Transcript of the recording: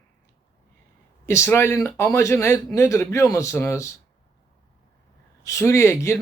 İsrail'in amacı nedir biliyor musunuz? Suriye'ye girmek.